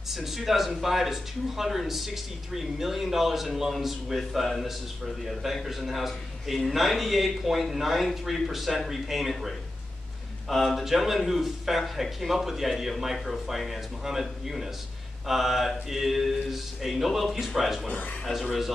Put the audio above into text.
Since 2005, it's $263 million in loans with, and this is for the bankers in the house, a 98.93% repayment rate. The gentleman who came up with the idea of microfinance, Muhammad Yunus, is a Nobel Peace Prize winner as a result.